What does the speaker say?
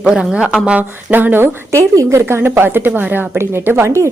போறாங்க. அம்மா நானும் தேவி எங்க இருக்கான்னு பார்த்துட்டு வரேன் அப்படின்னுட்டு வண்டி.